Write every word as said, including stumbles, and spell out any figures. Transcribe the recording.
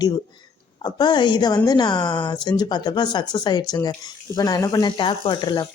முடிவு. அப்போ இதை வந்து நான் செஞ்சு பார்த்தப்ப சக்ஸஸ் ஆயிடுச்சுங்க. இப்போ நான் என்ன பண்ணேன், டேப் வாட்டரில்.